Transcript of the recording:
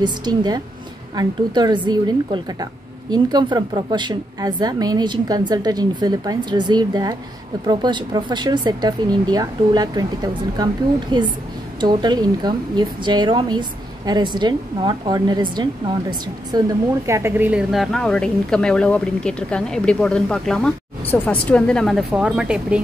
Visiting the and two-third received in Kolkata. Income from profession as a managing consultant in Philippines received there. The professional setup in India 2,20,000. Compute his total income if Jairam is a resident, not ordinary resident, non-resident. So இந்த மூணு கேட்டகரியில் இருந்தாருன்னா அவரோட income எவ்வளோ அப்படின்னு கேட்டிருக்காங்க. எப்படி போடுறதுன்னு பார்க்கலாமா? ஸோ ஃபஸ்ட்டு வந்து நம்ம அந்த ஃபார்மேட் எப்படி.